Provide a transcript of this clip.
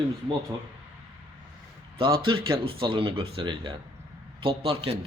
Motor dağıtırken ustalığını göstereceğim. Toplarken.